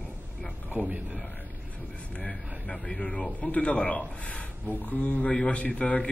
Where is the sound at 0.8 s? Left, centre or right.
Right.